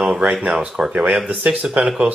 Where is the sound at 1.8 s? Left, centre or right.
Right.